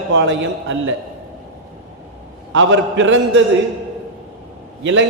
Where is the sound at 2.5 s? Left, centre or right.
Right.